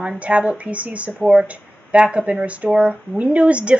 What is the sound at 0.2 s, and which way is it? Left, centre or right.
Speech, right.